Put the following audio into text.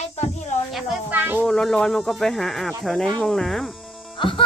ตอนที่ร้อน อย่าเพิ่งไป โอ้ร้อนๆมันก็ไปหาอาบแถวในห้องน้ำ